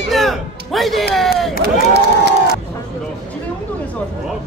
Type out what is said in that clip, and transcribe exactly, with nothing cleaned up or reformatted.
화이팅!